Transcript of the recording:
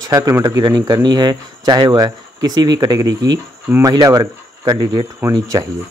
6 kilometre की running करनी है, चाहे वह किसी भी कैटेगरी की महिला वर्ग कैंडिडेट होनी चाहिए।